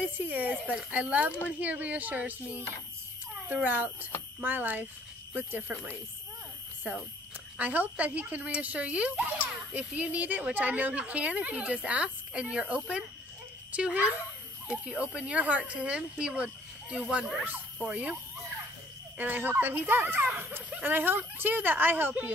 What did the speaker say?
He is, but I love when he reassures me throughout my life with different ways. So I hope that he can reassure you if you need it, which I know he can if you just ask and you're open to him. If you open your heart to him, he will do wonders for you. And I hope that he does. And I hope, too, that I help you.